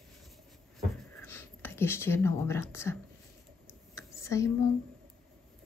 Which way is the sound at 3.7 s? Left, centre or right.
Centre.